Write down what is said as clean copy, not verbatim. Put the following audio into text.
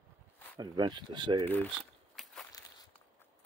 I'd venture to say it is.